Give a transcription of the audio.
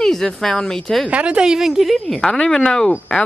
These have found me too. How did they even get in here? I don't even know how